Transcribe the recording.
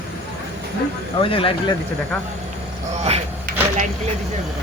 ওই যে light clear দিচ্ছে, দেখা, লাইট ক্লিয়ার দিচ্ছে।